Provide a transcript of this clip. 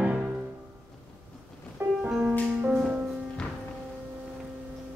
(no speech)